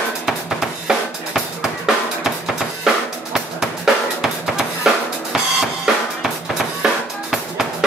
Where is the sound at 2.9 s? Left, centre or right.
Centre.